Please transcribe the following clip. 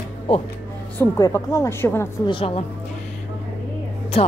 О, сумку я поклала, що вона тут лежала. Так.